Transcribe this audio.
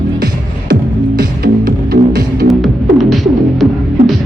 (no speech)